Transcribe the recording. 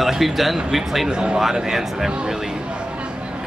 Like we've played with a lot of bands that I really